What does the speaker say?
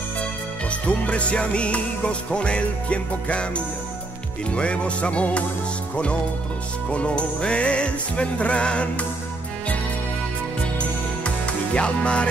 Costumbres y amigos con el tiempo cambian y nuevos amores con otros colores vendrán. Mi alma.